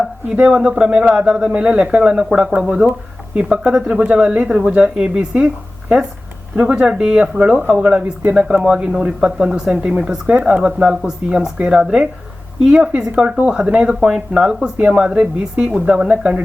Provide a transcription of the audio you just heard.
ಇದೇ ಒಂದು ಪ್ರಮೇಯಗಳ ಆಧಾರದ ಮೇಲೆ ಲೆಕ್ಕಗಳನ್ನು ಕೂಡ ಕೊಡಬಹುದು. ಈ ಪಕ್ಕದ ತ್ರಿಭುಜಗಳಲ್ಲಿ ತ್ರಿಭುಜ ABC S, Tribhuja DFಗಳು ಅವುಗಳ ವಿಸ್ತೀರ್ಣ ಕ್ರಮವಾಗಿ 121 centimetre square, 64 cm square ಆದರೆ EF is equal to 15.4 cm ಆದರೆ BC ಉದ್ದವನ್ನು ಕಂಡು.